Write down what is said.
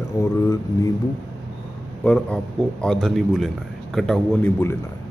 और नींबू पर आपको आधा नींबू लेना है, कटा हुआ नींबू लेना है।